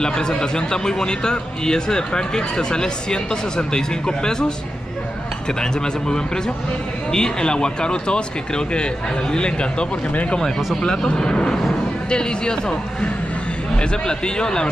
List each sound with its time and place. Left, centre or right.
0.0 s a man's voice: centre
5.6 s a man's voice: centre